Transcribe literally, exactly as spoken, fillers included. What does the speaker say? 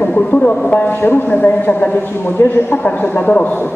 Kultury odbywają się różne zajęcia dla dzieci i młodzieży, a także dla dorosłych.